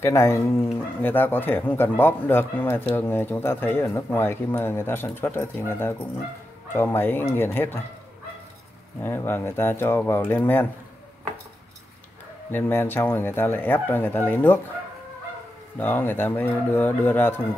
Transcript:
Cái này người ta có thể không cần bóp cũng được, nhưng mà thường chúng ta thấy ở nước ngoài khi mà người ta sản xuất thì người ta cũng cho máy nghiền hết này. Đấy, và người ta cho vào lên men. Lên men xong rồi người ta lại ép ra, người ta lấy nước. Đó, người ta mới đưa ra thùng.